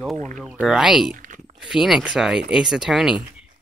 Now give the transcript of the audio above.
Right. Phoenixite, Ace Attorney.